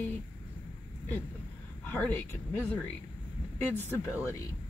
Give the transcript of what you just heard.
And heartache and misery, instability.